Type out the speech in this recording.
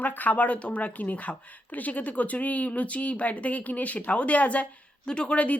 খাবারও তোমরা কিনে খাও, তাহলে সেক্ষেত্রে কচুরি লুচি বাইরে থেকে কিনে সেটাও দেওয়া যায়, দুটো করে।